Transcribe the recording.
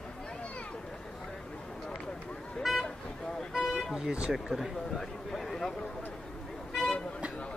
ये चेक करें।